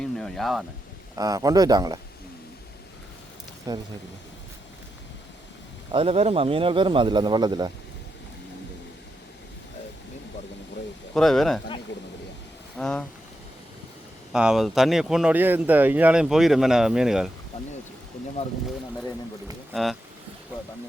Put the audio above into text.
மீன் வியாபாரம். ஆ, கொண்டு போயிட்டாங்களே. சரி சரி. அதில் வருமா மீன்கள் வருமா அதில் அந்த வெள்ளத்தில்? மீன் பாரு கொஞ்சம் குறைவு. குறைவு வேணே. தண்ணி கூடுனபடியா. ஆ ஆ, தண்ணியை கூடோடைய இந்த இங்காலையும் போயிடும் என்ன மீன்கள். தண்ணி வச்சு கொஞ்சமாக இருக்கும்போது நான் நிறைய மீன் பிடிக்கும். ஆ. இப்போ தண்ணி.